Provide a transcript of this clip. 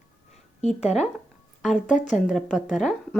ಈ ಥರ ಅರ್ಧ ಚಂದ್ರಪ್ಪ ಥರ.